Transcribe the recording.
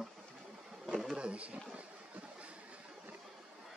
Agradece.